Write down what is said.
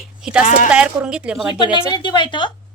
इथं असं तयार करून घेतले बघा दिव्याचं. ही पण नवीनच दिवा इथं.